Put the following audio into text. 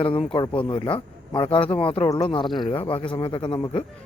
കുഴപ്പമൊന്നുമില്ല. മഴക്കാലത്ത് മാത്രമേ ഉള്ളൂ നിറഞ്ഞൊഴുകുക. ബാക്കി സമയത്തൊക്കെ നമുക്ക്